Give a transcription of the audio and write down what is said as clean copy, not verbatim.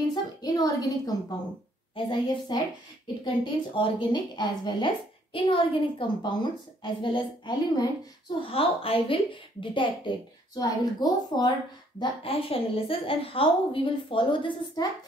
Some inorganic compound. As I have said, it contains organic as well as inorganic compounds as well as element. So how I will detect it? So I will go for the ash analysis, and how we will follow this step.